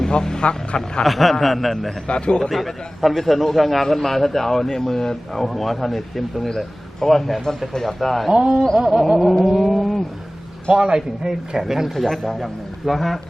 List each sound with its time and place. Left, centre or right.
0.0 s speech: centre
1.0 s a man's voice: centre
2.0 s speech: left
2.5 s a man's voice: centre
8.3 s a sound: centre
8.7 s a man's voice: centre
9.0 s a man's voice: centre
9.4 s vehicle: centre
10.7 s a man's voice: right
11.9 s a man's voice: centre